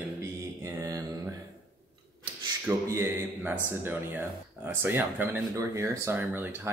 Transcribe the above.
Be in Skopje, Macedonia. So yeah, I'm coming in the door here. Sorry I'm really tired.